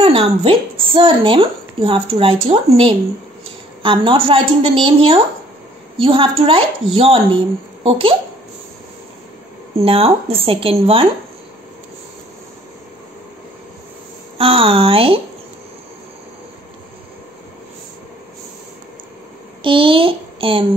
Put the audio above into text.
Naam with surname. You have to write your name. I'm not writing the name here. You have to write your name. Okay. Now the second one. I A M.